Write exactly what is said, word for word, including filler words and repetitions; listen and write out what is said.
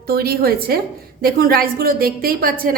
তৈরি হয়েছে। দেখুন, রাইসগুলো দেখতেই পাচ্ছেন।